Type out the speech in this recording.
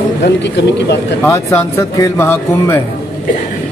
धन की कमी की बात करें। आज सांसद खेल महाकुंभ में।